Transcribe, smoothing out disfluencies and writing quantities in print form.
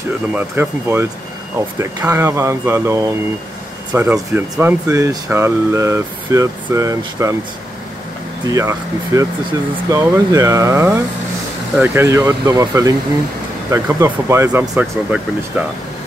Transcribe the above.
Nochmal treffen wollt, auf der Caravansalon 2024, Halle 14, Stand die 48 ist es, glaube ich, ja. Kann ich hier unten nochmal verlinken. Dann kommt doch vorbei, Samstag, Sonntag bin ich da.